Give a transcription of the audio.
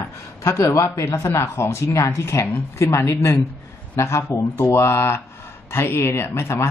ถ้าเกิดว่าเป็นลักษณะของชิ้นงานที่แข็งขึ้นมานิดนึงนะครับผมตัว Type A เนี่ยไม่สามารถ